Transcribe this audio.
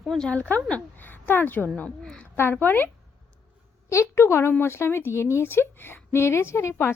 ঝাল খাও না, তার জন্য। তারপরে একটু গরম মশলা আমি দিয়ে নিয়েছি, নেড়ে চেড়ে 5।